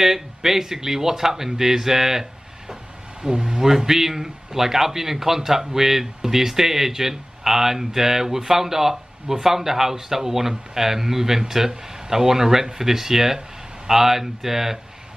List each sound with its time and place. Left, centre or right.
0.0 s a man's voice: centre
3.2 s a sound: right
3.6 s a man's voice: centre